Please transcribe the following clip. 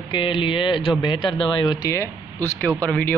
के लिए जो बेहतर दवाई होती है उसके ऊपर वीडियो।